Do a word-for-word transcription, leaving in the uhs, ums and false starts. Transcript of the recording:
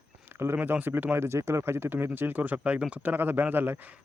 कलरमध्ये जाऊन सिम्पली तुम्हाला इथे जे कलर पाहिजे ते तुम्ही इथून चेंज करू शकता. एकदम खतरनाक असा बॅनर झाला आहे.